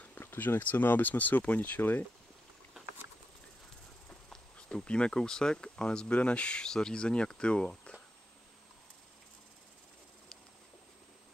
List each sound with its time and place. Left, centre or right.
0.4 s speech: left
1.8 s speech: left
4.6 s speech: centre